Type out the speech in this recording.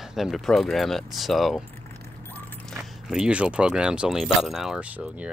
them to program it. So, but the usual program's only about an hour, so you're